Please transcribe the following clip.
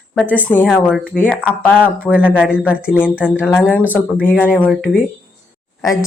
ಮತ್ತು ಸ್ನೇಹ ಹೊರಟ್ವಿ. ಅಪ್ಪ ಅಪ್ಪು ಎಲ್ಲ ಗಾಡೀಲಿ ಬರ್ತೀನಿ ಅಂತಂದ್ರಲ್ಲ, ಹಂಗಾಗಿ ಸ್ವಲ್ಪ ಬೇಗನೆ ಹೊರಟ್ವಿ. ಅಜ್ಜಿ.